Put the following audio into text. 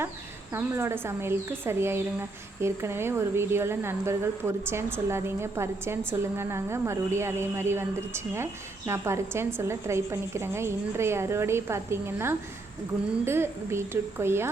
நம்மளோட சமையலுக்கு சரியாயிருங்க. ஏற்கனவே ஒரு வீடியோவில் நண்பர்கள் பொரிச்சேன்னு சொல்லாதீங்க, பறிச்சேன்னு சொல்லுங்க. நாங்கள் மறுபடியும் அதே மாதிரி வந்துருச்சுங்க. நான் பறிச்சேன்னு சொல்ல ட்ரை பண்ணிக்கிறேங்க. இன்றைய அறுவடை பார்த்திங்கன்னா குண்டு பீட்ரூட் கொய்யா.